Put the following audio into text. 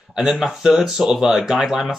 And then my third sort of guideline, my